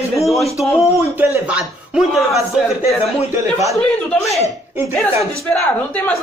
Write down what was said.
Muito, muito elevado. Muito elevado, com certeza, muito elevado. É muito lindo também. Era só de esperar, não tem mais.